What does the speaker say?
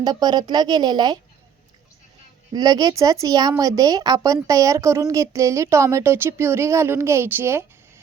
परतला गेलेला आहे. लगेचच यामध्ये आपण तयार करून घेतलेली टोमॅटोची प्युरी घालून घ्यायची आहे.